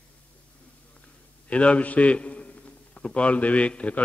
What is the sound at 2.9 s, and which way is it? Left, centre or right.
Mantra, left.